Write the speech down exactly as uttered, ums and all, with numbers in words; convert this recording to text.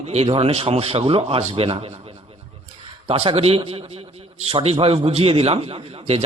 এই ধরনের সমস্যাগুলো আসবে না। তো আশা করি সঠিকভাবে বুঝিয়ে দিলাম যে।